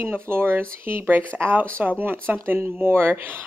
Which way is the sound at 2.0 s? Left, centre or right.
Right.